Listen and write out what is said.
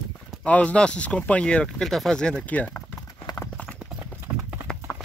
Ó, os nossos companheiros, o que ele tá fazendo aqui, ó.